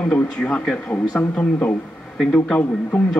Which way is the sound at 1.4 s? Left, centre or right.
Left.